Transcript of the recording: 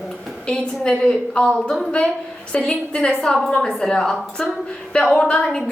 Eğitimleri aldım ve işte LinkedIn hesabıma mesela attım ve orada hani.